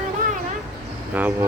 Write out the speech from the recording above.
ได้นะ ครับผม